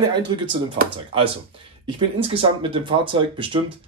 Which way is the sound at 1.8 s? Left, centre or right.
Centre.